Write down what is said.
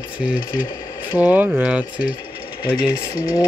Traumatic against.